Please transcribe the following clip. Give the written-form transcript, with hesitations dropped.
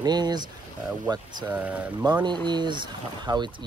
Is, what money is, how it